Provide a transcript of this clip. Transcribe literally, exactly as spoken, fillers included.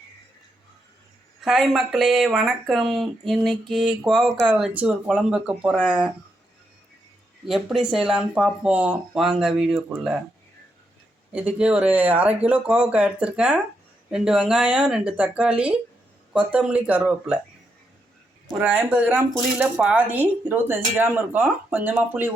Hi மக்களே, வணக்கம். இன்றைக்கி கோவக்காய் வச்சு ஒரு குழம்பு வைக்க போகிறேன். எப்படி செய்யலான்னு பார்ப்போம், வாங்க வீடியோக்குள்ளே. இதுக்கு ஒரு அரை கிலோ கோவக்காய் எடுத்திருக்கேன். ரெண்டு வெங்காயம், ரெண்டு தக்காளி, கொத்தமல்லி, கருவேப்பிலை. ஒரு ஐம்பது கிராம் புளியில் பாதி இருபத்தஞ்சி கிராம் இருக்கும். கொஞ்சமாக புளி.